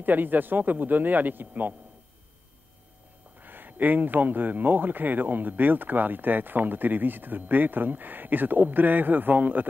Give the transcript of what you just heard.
Digitalisation que vous donnez à l'équipement. Een van de mogelijkheden om de beeldkwaliteit van de televisie te verbeteren is het opdrijven van het